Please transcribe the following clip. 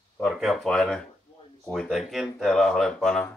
Korkea paine kuitenkin täällä alempana.